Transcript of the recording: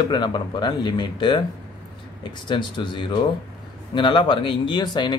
என்ன பண்ண போகிறேன்? Limit x tends to 0. இங்கே நல்லா பாருங்கள், இங்கேயும் சைன்.